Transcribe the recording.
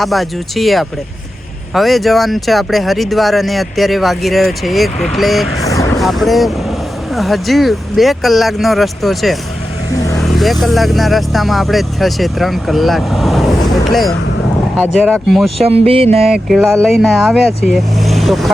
આ બાજુ છીએ આપણે. હવે જવાનું છે આપણે હરિદ્વાર અને અત્યારે વાગી રહ્યો છે 1, એટલે આપણે હજી 2 કલાકનો રસ્તો છે. 2 કલાકના રસ્તામાં આપણે થશે 3 કલાક. એટલે આ જરાક મોસંબી ને કેળા લઈને આવ્યા છીએ તો.